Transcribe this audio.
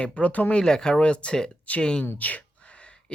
প্রথমেই লেখা রয়েছে চেঞ্জ।